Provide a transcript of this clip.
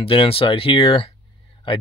Then inside here, I